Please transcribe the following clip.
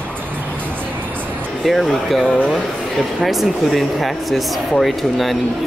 There we go. The price including tax is 42.9.